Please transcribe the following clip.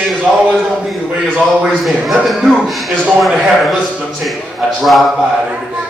It's always going to be the way it's always been. Nothing new is going to happen. Listen, let me tell you, I drive by it every day.